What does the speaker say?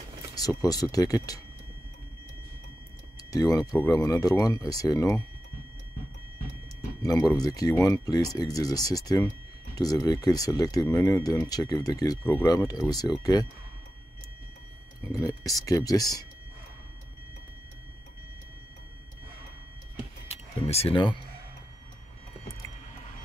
Supposed to take it. Do you want to program another one? I say no. Number of the key 1, please exit the system to the vehicle selected menu, then check if the key is programmed. I will say okay. I'm going to escape this. Let me see now.